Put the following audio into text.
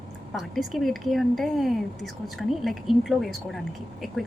పార్టీస్కి వీటికి అంటే తీసుకోవచ్చు, కానీ లైక్ ఇంట్లో వేసుకోవడానికి ఎక్కువ.